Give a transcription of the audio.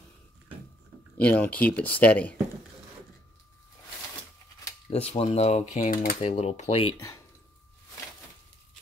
You know, keep it steady. This one, though, came with a little plate.